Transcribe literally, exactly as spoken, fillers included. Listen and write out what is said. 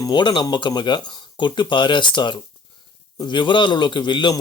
మూఢనమ్మకముగా కొట్టి పారేస్తారు. వివరాలలోకి వెళ్ళే.